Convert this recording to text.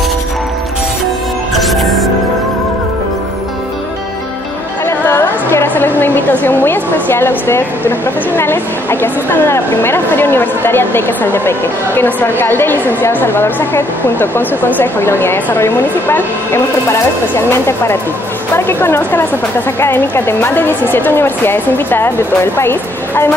Hola a todos, quiero hacerles una invitación muy especial a ustedes, futuros profesionales, a que asistan a la primera Feria Universitaria de Quezaltepeque, que nuestro alcalde, el licenciado Salvador Sajet, junto con su consejo y la Unidad de Desarrollo Municipal, hemos preparado especialmente para ti, para que conozcan las ofertas académicas de más de 17 universidades invitadas de todo el país, además